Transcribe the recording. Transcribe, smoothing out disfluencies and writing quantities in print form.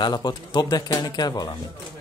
Állapot, top deckelni kell valamit.